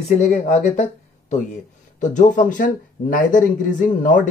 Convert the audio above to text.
से लेके आगे तक। तो ये तो जो function neither increasing nor.